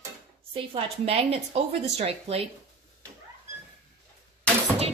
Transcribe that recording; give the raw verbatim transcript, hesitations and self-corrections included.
SafeLatch magnets over the strike plate and